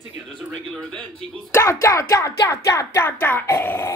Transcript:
Together's a regular event equals Ga ga ga ga ga ga ga.